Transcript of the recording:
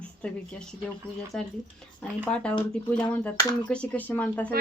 मस्तपैकी अशी देवपूजा चालली आणि पाटावरती पूजा म्हणतात. तुम्ही कशी कशी मानता?